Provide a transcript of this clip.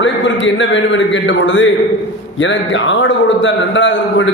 உழைப்பிற்கு என்ன வேண்டும் என்று கேட்ட பொழுது, எனக்கு ஆடு கொடுத்தால் நன்றாக இருக்கும் என்று.